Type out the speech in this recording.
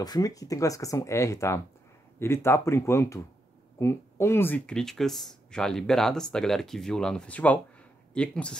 O filme que tem classificação R, tá? Ele tá, por enquanto, com 11 críticas já liberadas da galera que viu lá no festival e com